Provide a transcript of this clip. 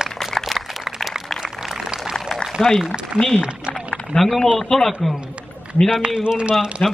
第2位、南雲空君、南魚沼ジャン。